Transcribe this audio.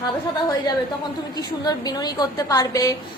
সাদা সাদা হয়ে যাবে, তখন তুমি কি সুন্দর বিনুনি করতে পারবে।